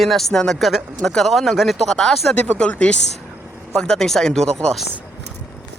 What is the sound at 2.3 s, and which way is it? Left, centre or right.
Speech, centre.